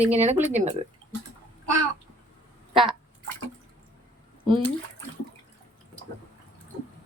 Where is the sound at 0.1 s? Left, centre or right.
Centre.